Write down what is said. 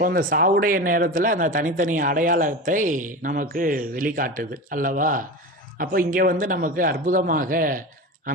அந்த சாவுடைய நேரத்தில் அந்த தனித்தனி அடையாளத்தை நமக்கு வெளிக்காட்டுது அல்லவா? அப்போ இங்கே வந்து நமக்கு அற்புதமாக.